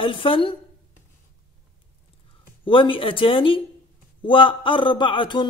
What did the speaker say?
1204.